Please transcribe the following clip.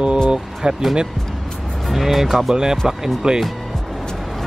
Head unit ini kabelnya plug and play.